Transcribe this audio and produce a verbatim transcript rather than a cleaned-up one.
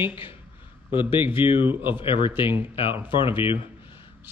With a big view of everything out in front of you.